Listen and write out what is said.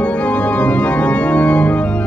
(no speech)